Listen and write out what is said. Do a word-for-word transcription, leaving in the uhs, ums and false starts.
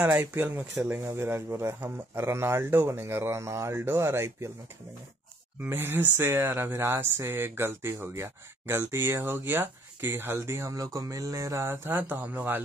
और I P L में खेलेंगे। अभिराज बोल रहा है हम रोनाल्डो बनेंगे, रोनाल्डो और I P L में खेलेंगे। मेरे से और अभिराज से एक गलती हो गया। गलती ये हो गया कि हल्दी हम लोग को मिल नहीं रहा था तो हम लोग आलू।